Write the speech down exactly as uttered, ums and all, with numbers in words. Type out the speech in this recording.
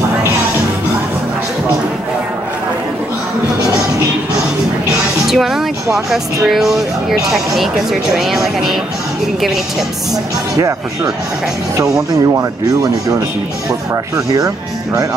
Do you wanna like walk us through your technique as you're doing it? Like any, you can give any tips? Yeah, for sure. Okay. So one thing you wanna do when you're doing this, you put pressure here, right?